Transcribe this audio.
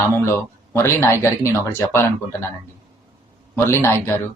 గ్రామంలో మురళీ నాయక్ గారికి నేను ఒకటి చెప్పాలనుకుంటున్నానండి. మురళీ నాయక్ గారు.